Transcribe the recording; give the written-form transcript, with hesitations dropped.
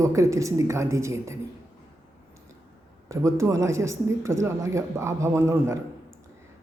ఒక్కరికి తెలిసింది గాంధీ జయంతి అని. ప్రభుత్వం అలా చేస్తుంది, ప్రజలు అలాగే ఆ భావంలో ఉన్నారు.